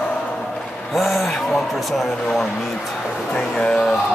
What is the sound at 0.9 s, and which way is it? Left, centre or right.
Speech, centre.